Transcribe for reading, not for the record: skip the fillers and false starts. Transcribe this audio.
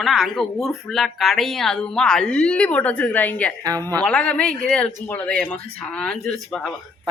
அங்க ஊர் ஃபுல்லா கடையும் அதுவுமா அள்ளி போட்டு வச்சிருக்கிறாங்க. ஆமா. உலகமே இங்கேதான் இருக்கும் போலதே. என் மகன் சாஞ்சிருச்சு பாவம்.